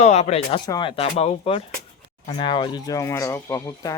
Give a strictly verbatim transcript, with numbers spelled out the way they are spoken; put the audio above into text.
તો આપણે જાશું હવે તાબા ઉપર. અને આ બાજુ જો અમારા પપ્પા હુતા.